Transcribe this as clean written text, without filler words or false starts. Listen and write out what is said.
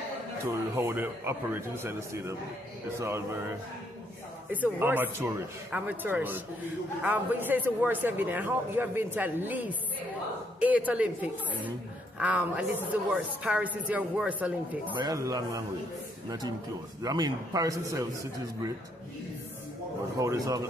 To how they operate inside the stadium, it's all very It's the worst. Amateurish. Amateurish. But you say it's the worst you've been in. How you have been to at least 8 Olympics. And this is the worst. Paris is your worst Olympics. By a long, long way. Not even close. I mean, Paris itself, the city is great. But how they